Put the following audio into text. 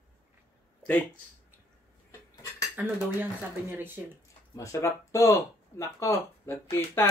Dates. Ano daw yan, sabi ni Rachel. Masarap to. Nako, nagkita.